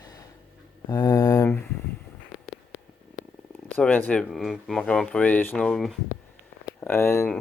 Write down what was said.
Co więcej mogę wam powiedzieć? No,